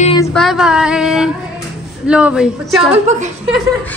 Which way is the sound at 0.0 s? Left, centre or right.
Centre.